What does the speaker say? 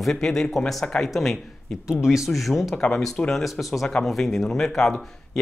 O VP dele começa a cair também. E tudo isso junto acaba misturando e as pessoas acabam vendendo no mercado. E